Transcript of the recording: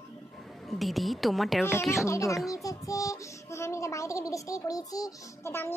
দিদি, তোমার ট্যাটুটা কি সুন্দর। দাম নিয়েছে হচ্ছে, হ্যাঁ, আমি এটা বাইরে থেকে বিদেশ থেকে করিয়েছি, এটা দাম।